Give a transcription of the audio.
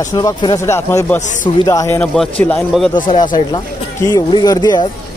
National park फिरण्यासाठी आतमध्ये बस सुविधा आहे आणि बसची लाईन बघत असाल या साईडला की एवढी गर्दी आहे.